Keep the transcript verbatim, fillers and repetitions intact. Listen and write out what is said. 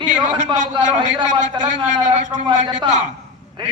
రోహన్ బాబు గారు, హైదరాబాద్, తెలంగాణ రాష్ట్రం వారి జత.